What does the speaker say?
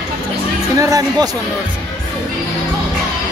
यिनीहरूलाई अनि बस भन्नुपर्छ।